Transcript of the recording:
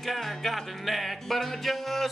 I got the knack, but I just